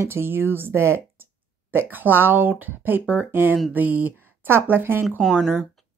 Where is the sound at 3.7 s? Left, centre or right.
Right.